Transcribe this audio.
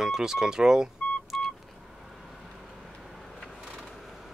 Cruise control.